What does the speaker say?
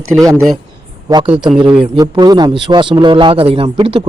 அந்த வாக்குத்தத்தம் நிறைவேறும். எப்போது நாம் விசுவாசமுள்ளவர்களாக அதை நாம் பிடித்துக்.